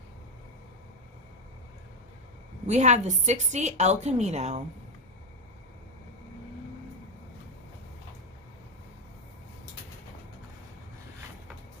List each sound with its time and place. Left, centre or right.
2.6 s a woman's voice: right